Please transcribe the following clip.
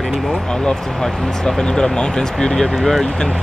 Anymore. I love to hiking and stuff, and you got a mountains beauty everywhere. You can